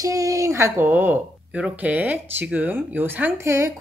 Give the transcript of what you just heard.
칭 하고 이렇게 지금 요 상태의.